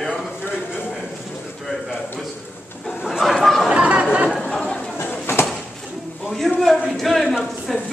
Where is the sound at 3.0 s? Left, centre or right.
Centre.